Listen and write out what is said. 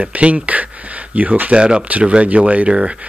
Pink. You hook that up to the regulator.